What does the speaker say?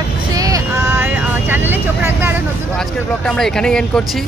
আর চ্যানেলে চোখ রাখবে আরো নতুন। তো আজকের ব্লগটা আমরা এখানেই এন্ড করছি।